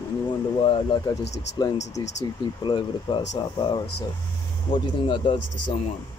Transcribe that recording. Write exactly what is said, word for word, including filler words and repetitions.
And you wonder why, like I just explained to these two people over the past half hour or so. What do you think that does to someone?